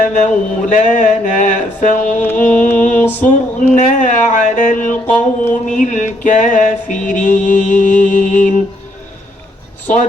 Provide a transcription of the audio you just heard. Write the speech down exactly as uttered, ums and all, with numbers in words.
مولانا فانصرنا على القوم الكافرين.